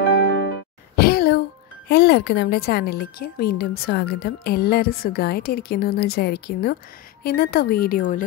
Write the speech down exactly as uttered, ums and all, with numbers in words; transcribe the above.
Hello, എല്ലാവർക്കും നമ്മുടെ ചാനലിലേക്ക് വീണ്ടും സ്വാഗതം. എല്ലാവരും സുഖമായിട്ടിരിക്കുന്നു എന്ന് വിചാരിക്കുന്നു. ഇന്നത്തെ വീഡിയോയിൽ